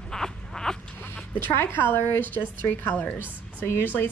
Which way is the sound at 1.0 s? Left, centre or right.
Left.